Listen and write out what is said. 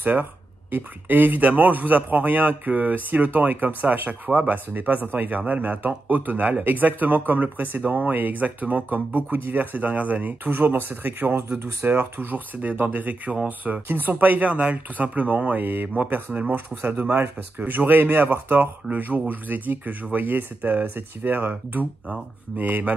Et pluie. Et évidemment, je vous apprends rien que si le temps est comme ça à chaque fois, bah, ce n'est pas un temps hivernal, mais un temps automnal. Exactement comme le précédent et exactement comme beaucoup d'hivers ces dernières années. Toujours dans cette récurrence de douceur, toujours dans des récurrences qui ne sont pas hivernales, tout simplement. Et moi, personnellement, je trouve ça dommage parce que j'aurais aimé avoir tort le jour où je vous ai dit que je voyais cet hiver doux, hein, mais